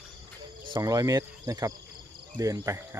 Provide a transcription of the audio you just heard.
200 เมตรนะครับ เดินไป